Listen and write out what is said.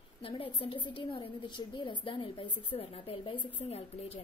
നമ്മുടെ എക്സെൻട്രിസിറ്റി എന്ന് പറയുന്നത് it should be less than L by 6 വരണം. അപ്പോൾ L by 6 calculate ചെയ്യണം.